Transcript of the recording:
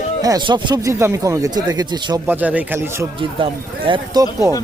হ্যাঁ, সব সবজির দামই কমে গেছে, দেখেছি সব বাজারে খালি সবজির দাম এত কম।